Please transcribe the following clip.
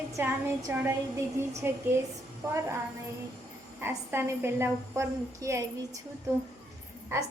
ચા મેં ચડાવી દીધી છે ગેસ પર અને આસ્તાને પહેલાં ઉપર મૂકી આવી છું. તો.